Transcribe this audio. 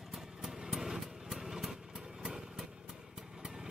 (no speech)